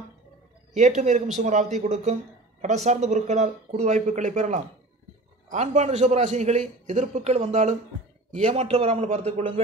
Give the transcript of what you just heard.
ஏற்றம் இருக்கும் சுமார் ஆபத்தை கொடுக்கும். கடை சார்ந்த பொருட்களால் கூடுதல் வாய்ப்புகளை பெறலாம். ஆண்பான ரிஷபராசினிகளை எதிர்ப்புகள் வந்தாலும் ஏமாற்றம் வராமல் பார்த்துக் கொள்ளுங்கள்.